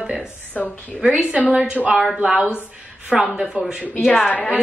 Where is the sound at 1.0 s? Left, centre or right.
Right.